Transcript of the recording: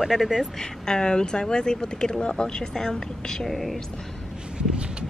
None of this. So I was able to get a little ultrasound pictures.